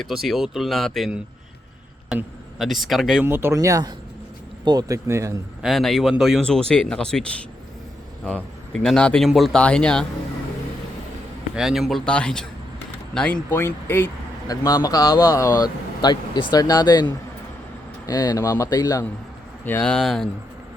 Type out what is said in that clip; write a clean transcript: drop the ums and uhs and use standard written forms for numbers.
Ito si Otol natin. Nadiskarga yung motor niya. Potek na yan. Ayan, naiwan daw yung susi, naka-switch. Oh, tignan natin yung voltahe niya. Ayan yung voltahe niya. 9.8. Nagmamakaawa. Oh, start natin. Ayan, namamatay lang. Yan.